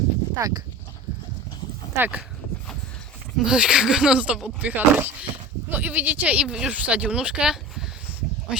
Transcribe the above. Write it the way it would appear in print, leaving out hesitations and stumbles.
Tak. Tak. Zośka go non stop odpycha też. No i widzicie, i już wsadził nóżkę. On